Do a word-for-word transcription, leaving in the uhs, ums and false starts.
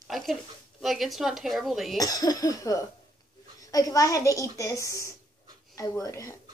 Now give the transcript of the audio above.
I could, like, it's not terrible to eat. Like, if I had to eat this, I would.